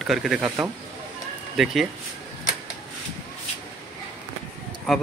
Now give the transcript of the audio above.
करके दिखाता हूँ। देखिए। अब।